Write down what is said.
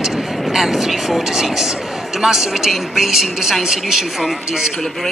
M346. The Master retained basic design solution from this collaboration.